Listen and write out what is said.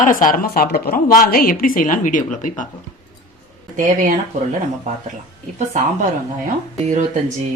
காரசாரமாக சாப்பிட போகிறோம். வாங்க எப்படி செய்யலாம்னு வீடியோக்குள்ளே போய் பார்க்கலாம். தேவையான பொருளை நம்ம பார்த்துடலாம். இப்போ சாம்பார் வெங்காயம் 25.